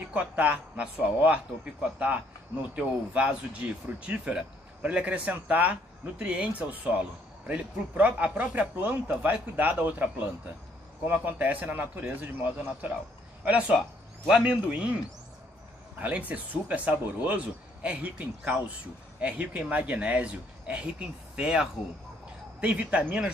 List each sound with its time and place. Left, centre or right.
0.1 s speech: centre
16.0 s speech: centre